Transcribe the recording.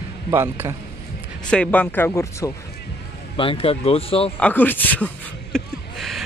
Банка. Say банка огурцов. Банка огурцов? Огурцов.